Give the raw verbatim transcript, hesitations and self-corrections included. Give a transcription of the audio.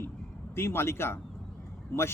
ती मालिका.